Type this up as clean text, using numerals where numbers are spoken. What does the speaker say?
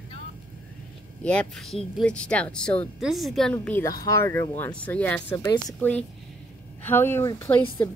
Yep, he glitched out. So this is gonna be the harder one. So yeah, so basically how you replace the